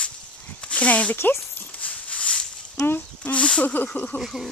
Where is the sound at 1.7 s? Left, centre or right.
Left.